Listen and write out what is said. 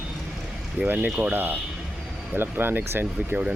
ఇవన్నీ కూడా electronic scientific evidence.